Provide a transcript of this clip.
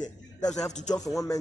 That's why I have to jump from one man.